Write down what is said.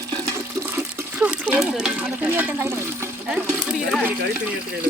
அந்த துணியை கையில். கறித்துணி எடுத்து கையில.